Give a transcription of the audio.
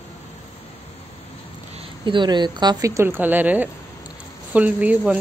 இது ஒரு காஃபி தூள் colour. Full view வந்து.